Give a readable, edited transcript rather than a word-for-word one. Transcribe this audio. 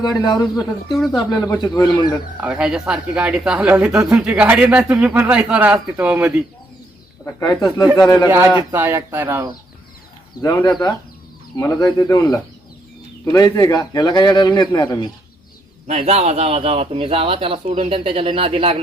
गाडीला आवरेज भेटलं तर तेवढंच आपल्याला बचत होईल म्हणलं. अहो, ह्याच्यासारखी गाडी चालवली तर तुमची गाडी नाही, तुम्ही पण राहायचा राव अस्तित्वामध्ये. आता काय तसलंच झालेलं का? अजितचा ऐकताय राव. जाऊन दे आता, मला जायचंय दौंडला. तुला यायचंय का? ह्याला काय येडायला नेत नाही आता मी. नाही, जावा जावा जावा, तुम्ही जावा, त्याला सोडून द्या आणि त्याच्या लय नादी लागणार.